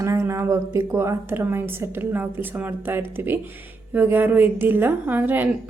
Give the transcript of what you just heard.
ಚೆನ್ನಾಗಿ ನಾವು ಆಗಬೇಕು, ಆ ಥರ ಮೈಂಡ್ಸೆಟ್ಟಲ್ಲಿ ನಾವು ಕೆಲಸ ಮಾಡ್ತಾ ಇರ್ತೀವಿ. ಇವಾಗ ಯಾರೂ ಇದ್ದಿಲ್ಲ ಅಂದರೆ.